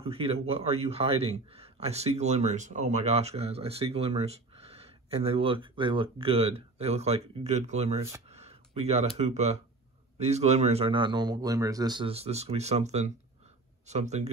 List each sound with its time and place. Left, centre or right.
0.0 s a man's voice: right